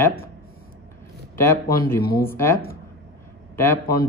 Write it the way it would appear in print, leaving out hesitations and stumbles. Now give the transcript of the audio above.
App, tap on remove app, tap on